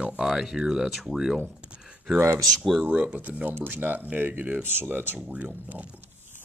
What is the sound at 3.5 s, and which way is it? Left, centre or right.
Speech, right.